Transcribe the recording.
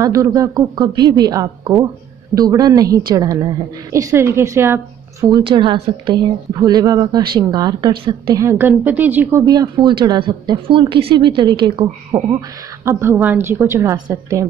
माँ दुर्गा को कभी भी आपको दुबड़ा नहीं चढ़ाना है। इस तरीके से आप फूल चढ़ा सकते हैं, भोले बाबा का श्रृंगार कर सकते हैं, गणपति जी को भी आप फूल चढ़ा सकते हैं। फूल किसी भी तरीके को हो आप भगवान जी को चढ़ा सकते हैं।